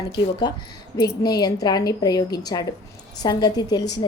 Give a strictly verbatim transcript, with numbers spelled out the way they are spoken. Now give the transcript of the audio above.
ఒక విఘ్న యంత్రాన్ని ప్రయోగించాడు. సంగతి తెలిసిన.